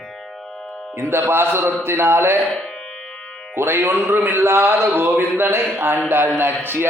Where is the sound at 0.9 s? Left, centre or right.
Right.